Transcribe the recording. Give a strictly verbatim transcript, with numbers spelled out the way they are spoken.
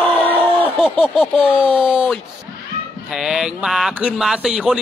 โห แทงมาขึ้นมาสี่คน